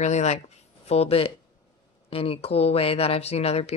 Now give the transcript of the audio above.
Really like fold it any cool way that I've seen other people.